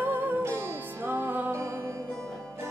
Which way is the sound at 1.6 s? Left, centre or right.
Right.